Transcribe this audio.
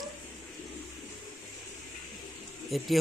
এটি।